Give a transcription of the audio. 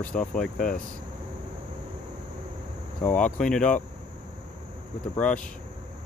Stuff like this. So I'll clean it up with the brush.